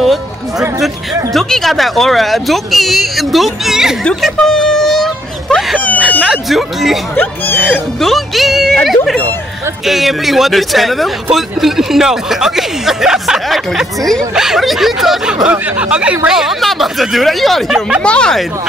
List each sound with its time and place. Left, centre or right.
0.0 s a man's voice: centre
4.2 s a sound: centre
5.9 s a sound: centre
6.2 s a man's voice: centre
8.0 s a man's voice: centre
18.0 s speech: centre